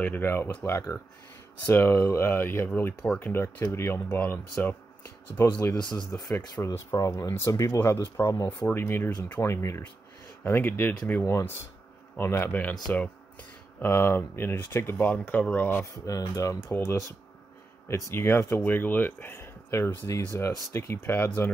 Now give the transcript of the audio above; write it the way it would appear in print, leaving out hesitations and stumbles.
It out with lacquer. So you have really poor conductivity on the bottom. So supposedly this is the fix for this problem. And some people have this problem on 40 meters and 20 meters. I think it did it to me once on that band. So you know, just take the bottom cover off and pull this. You have to wiggle it. There's these sticky pads under.